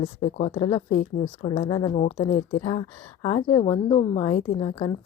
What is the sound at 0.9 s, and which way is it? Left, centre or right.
Speech, left.